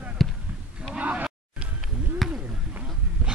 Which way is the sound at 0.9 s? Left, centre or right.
Right.